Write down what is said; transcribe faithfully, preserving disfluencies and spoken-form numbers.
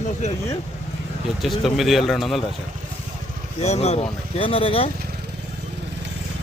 ఇది వచ్చేసి తొమ్మిది వేల రెండు వందలు రాశారు. కేఎన్ఆర్. బాగున్నాయి. కేఎన్ఆర్గా.